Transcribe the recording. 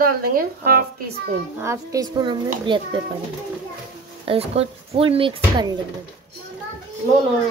डाल देंगे half teaspoon. Half teaspoon हमने ब्लैक पेपर है और इसको फुल मिक्स कर लेंगे। नो।